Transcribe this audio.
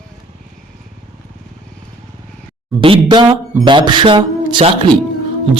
বিদ্যা, ব্যবসা, চাকরি।